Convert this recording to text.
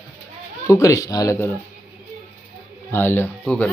તું કરીશ? હાલે કરો. હા, લ્યો, તું કર.